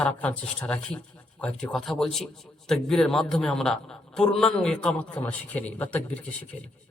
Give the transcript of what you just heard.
আপনার চেষ্টা রাখি। কয়েকটি কথা বলছি, তাকবীরের মাধ্যমে আমরা পূর্ণাঙ্গ ইকামতকে আমরা শিখে নিই বা তাকবীরকে শিখে নিই।